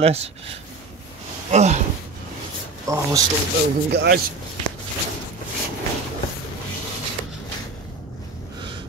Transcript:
This. Oh, we're still moving, guys.